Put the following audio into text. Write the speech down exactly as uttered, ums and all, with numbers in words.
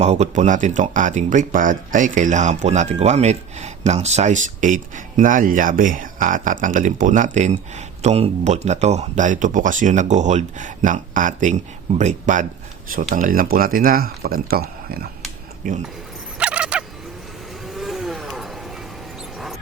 Mahugot po natin tong ating brake pad ay kailangan po natin gumamit ng size eight na llabe at tatanggalin po natin tong bolt na to dahil ito po kasi yung nag-hold ng ating brake pad. So tanggalin lang po natin na pag ganito. Ayan, yun.